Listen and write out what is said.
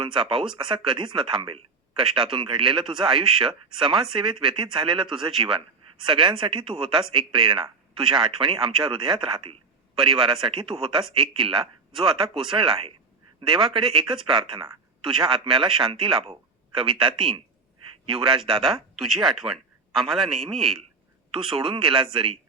अश्रूंचा पाऊस असा कधीच न थांबेल. कष्टातून घडलेलं तुझं आयुष्य, समाजसेवेत व्यतीत झालेलं तुझं जीवन, सगळ्यांसाठी तू होतास एक प्रेरणा. तुझ्या आठवणी आमच्या हृदयात राहतील. परिवारासाठी तू होतास एक किल्ला, जो आता कोसळला आहे. देवाकडे एकच प्रार्थना, तुझ्या आत्म्याला शांती लाभो. कविता 3. युवराज दादा, तुझी आठवण आम्हाला नेहमी येईल. तू सोडून गेलास जरी.